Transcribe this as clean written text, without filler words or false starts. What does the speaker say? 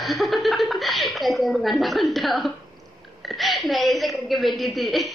कैसे घंटा घंटा मैं ऐसे करके बैठी थी।